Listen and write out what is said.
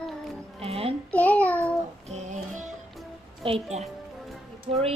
And yellow. Okay. Wait ya. Pouring.